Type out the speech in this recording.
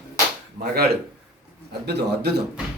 మగాడు, అద్భుతం అద్భుతం.